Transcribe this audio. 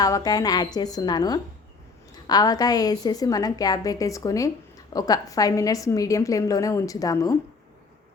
ఆవకాయను add చేస్తున్నాను. ఆవకాయ వేసేసి మనం క్యాప్ పెట్టేసుకొని ఒక 5 మినిట్స్ మీడియం ఫ్లేమ్లోనే ఉంచుదాము.